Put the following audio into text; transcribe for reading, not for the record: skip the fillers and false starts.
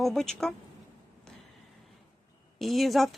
Коробочка. І завтра.